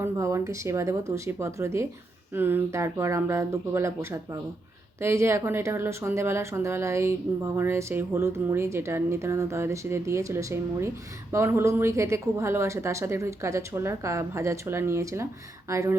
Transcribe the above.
ভগবানকে সেবা দেবো তুলসী পত্র দিয়ে, তারপর আমরা দুপুরবেলা প্রসাদ পাবো। তো এই যে এখন এটা হলো সন্ধেবেলা। সন্ধেবেলা এই ভগবানের সেই হলুদ মুড়ি যেটা নিত্যানন্দ ত্রয়োদশীতে দিয়েছিল সেই মুড়ি, ভগবান হলুদ মুড়ি খেতে খুব ভালোবাসে। তার সাথে একটু কাঁচা ছোলা, ভাজা ছোলা নিয়েছিলাম, আর একটু।